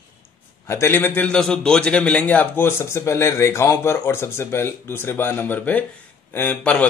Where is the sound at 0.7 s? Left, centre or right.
Left.